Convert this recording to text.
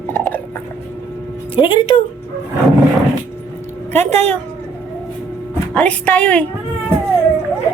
Halika rito. Kain tayo. Alis tayo eh.